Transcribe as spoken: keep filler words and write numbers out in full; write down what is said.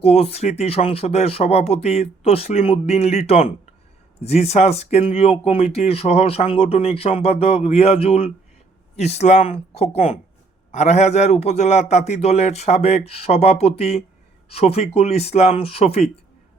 স্মৃতি সংসদের সভাপতি তসলিম উদ্দিন লিটন, জিসাস কেন্দ্রীয় কমিটির সহ সাংগঠনিক সম্পাদক রিয়াজুল ইসলাম খোকন, আড়াইহাজার উপজেলা তাঁতি দলের সাবেক সভাপতি শফিকুল ইসলাম শফিক।